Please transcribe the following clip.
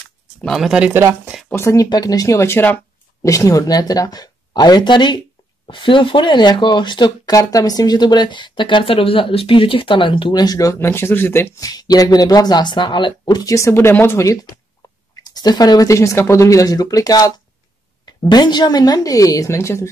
Máme tady teda poslední pack dnešního večera, dnešního dne teda. A je tady Phil Foden, jako to karta, myslím, že to bude ta karta spíš do těch talentů než do Manchester City. Jinak by nebyla vzácná, ale určitě se bude moc hodit. Stefan Jovetic dneska po druhý, takže duplikát. Benjamin Mendy z Manchester.